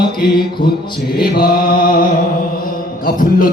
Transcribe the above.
তোমাকে খুঁজছে এবার। গাফলত।